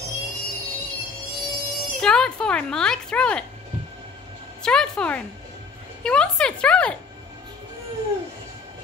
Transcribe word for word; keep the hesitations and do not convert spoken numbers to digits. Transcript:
Throw it for him, Mike. Throw it. Throw it for him. He wants it. Throw it.